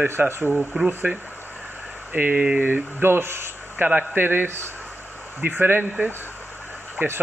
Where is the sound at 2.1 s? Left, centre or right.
Right.